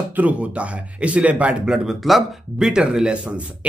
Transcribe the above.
शत्रु होता है। इसलिए बैड ब्लड मतलब बिटर रिलेशंस।